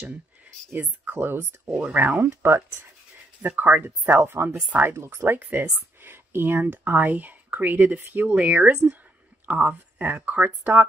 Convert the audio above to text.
Is closed all around, but the card itself on the side looks like this. And I created a few layers of cardstock.